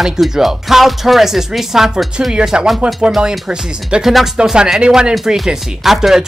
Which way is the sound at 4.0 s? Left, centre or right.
Centre.